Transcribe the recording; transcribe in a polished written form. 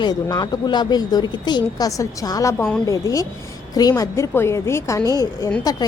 లేదు. నాటు గులాబీలు దొరికితే ఇంకా అసలు చాలా బాగుండేది, క్రీమ్ అద్దిరిపోయేది. కానీ ఎంత ట్రై